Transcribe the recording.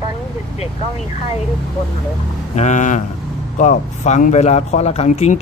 ตอนนี้เด็กๆก็มีไข้ทุกคนเลย ก็ฟังเวลาเคาะระฆังกิ้ง